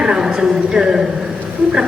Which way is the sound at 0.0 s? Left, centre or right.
Centre.